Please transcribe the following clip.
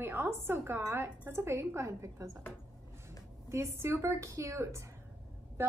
We also got, that's okay, you can go ahead and pick those up. These super cute